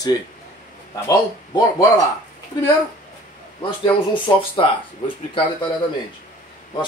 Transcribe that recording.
Tá bom? Bora lá. Primeiro, nós temos um soft start. Vou explicar detalhadamente. Nós